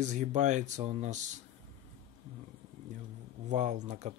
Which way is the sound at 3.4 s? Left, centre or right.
Right.